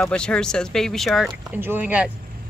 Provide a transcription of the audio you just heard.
But hers says Baby Shark, and Julian got